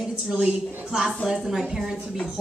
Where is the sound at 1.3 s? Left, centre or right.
Centre.